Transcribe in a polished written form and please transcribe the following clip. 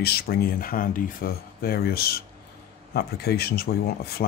Springy and handy for various applications where you want a flat.